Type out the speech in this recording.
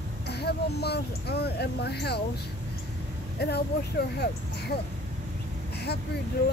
I have my mom's urn at my house, and I wish her happy July.